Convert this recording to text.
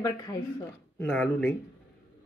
একবার খাইছো? না, আলু নেই।